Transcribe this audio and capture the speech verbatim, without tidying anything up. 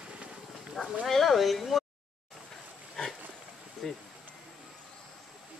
ដាក់មួយថ្ងៃឡើយមួយ។